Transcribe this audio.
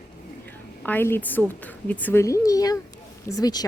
Eyelid Soft від Свелінія. Звичайно.